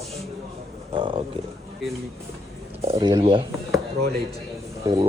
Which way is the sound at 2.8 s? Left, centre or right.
Centre.